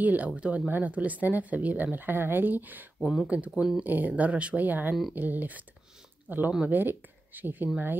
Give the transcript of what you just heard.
أو بتقعد معانا طول السنة، فبيبقى ملحها عالي وممكن تكون ضارة شوية عن اللفت. اللهم بارك. شايفين معايا.